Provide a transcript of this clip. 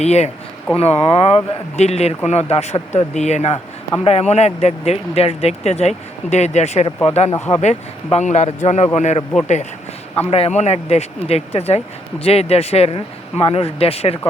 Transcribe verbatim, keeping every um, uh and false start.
দিয়ে, কোনো দিল্লির কোনো দাসত্ব দিয়ে না। আমরা এমন এক দেশ দেখতে চাই যে দেশের প্রধান হবে বাংলার জনগণের ভোটের। আমরা এমন এক দেশ দেখতে চাই যে দেশের মানুষ দেশের।